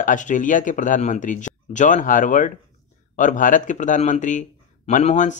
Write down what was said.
Australia के प्रधानमंत्री John Harvard और भारत के प्रधानमंत्री मनमोहन।